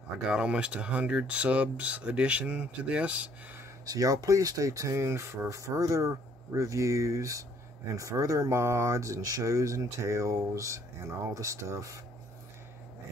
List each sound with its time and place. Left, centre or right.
0.3 s speech: centre
3.8 s speech: right